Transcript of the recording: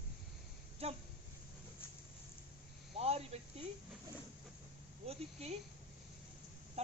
Jump. வாரி வெட்டி ஒதுக்கி.